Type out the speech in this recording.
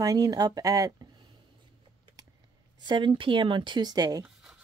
Lining up at 7 p.m. on Tuesday.